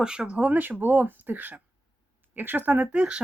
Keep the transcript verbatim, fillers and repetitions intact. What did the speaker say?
Щоб головне, щоб було тихше. Якщо стане тихше,